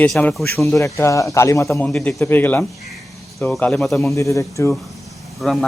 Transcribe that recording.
এসে আমরা খুব সুন্দর একটা কালীমাতা মন্দির দেখতে পেয়ে গেলাম। তো কালীমাতা মন্দিরের একটু প্রণাম।